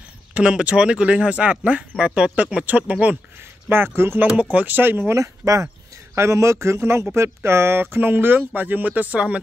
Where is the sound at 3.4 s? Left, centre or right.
Right.